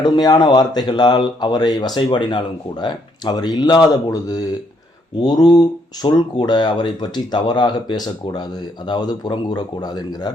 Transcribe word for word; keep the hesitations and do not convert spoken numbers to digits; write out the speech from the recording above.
கடுமையான வார்த்தைகளால் அவரை வசைபாடினாலும் கூட அவர் இல்லாத பொழுது ஒரு சொல் கூட அவரை பற்றி தவறாக பேசக்கூடாது, அதாவது புறம் கூறக்கூடாது என்கிறார்.